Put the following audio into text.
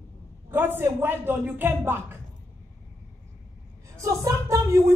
God said, "Well done, you came back." So sometimes you will